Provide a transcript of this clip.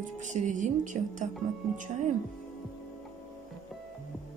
Посерединке вот так мы отмечаем.